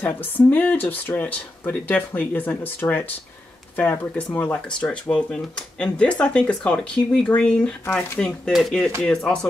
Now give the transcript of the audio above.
Have a smidge of stretch, but it definitely isn't a stretch fabric. It's more like a stretch woven. And this, I think, is called a Kiwigreen. I think that it is also